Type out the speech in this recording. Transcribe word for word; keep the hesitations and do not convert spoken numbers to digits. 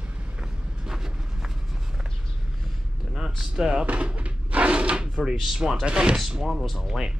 Do not step for these swans. I thought the swan was a lamp.